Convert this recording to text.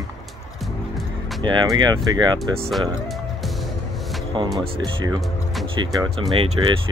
Yeah, we gotta figure out this homeless issue in Chico. It's a major issue.